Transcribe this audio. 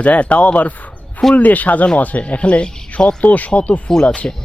যায়, তাও আবার ফুল দিয়ে সাজানো আছে। এখানে শত শত ফুল আছে।